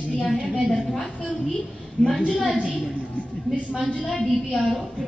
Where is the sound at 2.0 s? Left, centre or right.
Left.